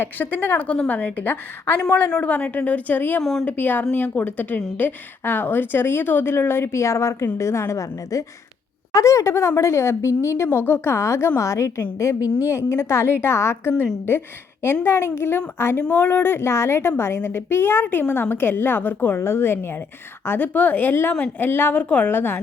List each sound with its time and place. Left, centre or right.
0.0 s a woman's voice: left
2.0 s a woman's voice: centre
2.3 s a woman's voice: left
3.2 s a woman's voice: centre
3.4 s a woman's voice: left
14.1 s a woman's voice: left